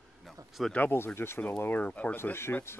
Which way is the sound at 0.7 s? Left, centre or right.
Left.